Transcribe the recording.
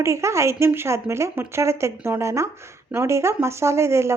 ನೋಡಿ, ಈಗ 5 ನಿಮಿಷ ಆದಮೇಲೆ ಮುಚ್ಚಳ ತೆಗೆದು ನೋಡೋಣ. ನೋಡಿ, ಈಗ ಮಸಾಲೆದೆಲ್ಲ.